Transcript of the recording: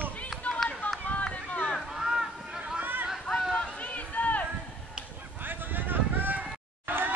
Schieß doch einfach mal immer! Einfach schießen!